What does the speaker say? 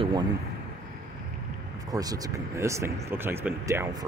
One. Of course, this thing looks like it's been down for.